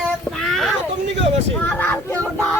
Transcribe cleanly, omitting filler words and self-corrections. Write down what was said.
আর কেউ নাই।